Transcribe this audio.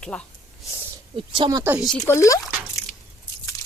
ইচ্ছা মতো হিসি করলো।